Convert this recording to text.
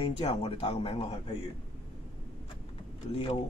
之後，我哋打個名落去，譬如 Leo。